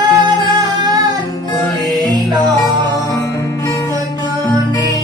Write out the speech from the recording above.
Kulino. Jodone.